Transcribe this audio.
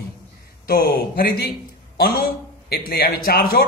તો ફરીથી અનુ એટલે આવી ચાર જોડ.